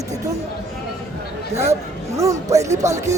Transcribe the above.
तिथून त्या म्हणून पहिली पालखी.